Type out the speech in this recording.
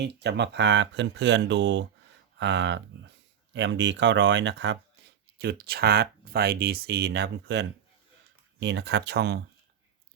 จะมาพาเพื่อนๆดูMD 900 นะครับ จุดชาร์จไฟ DC นะเพื่อนๆ นี่นะครับช่อง